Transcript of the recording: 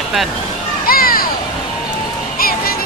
Ten. Go!